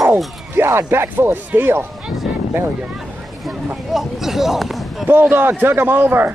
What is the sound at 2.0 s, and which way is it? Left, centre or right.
Speech, centre.